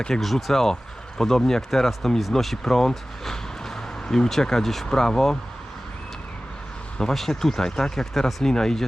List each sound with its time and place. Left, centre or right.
0.1 s speech: centre
7.0 s speech: centre